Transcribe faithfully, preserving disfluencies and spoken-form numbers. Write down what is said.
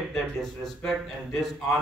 The disrespect and dishonor.